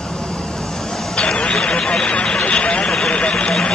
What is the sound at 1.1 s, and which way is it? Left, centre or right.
Vehicle, left.